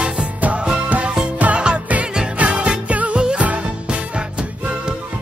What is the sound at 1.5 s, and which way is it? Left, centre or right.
Music, right.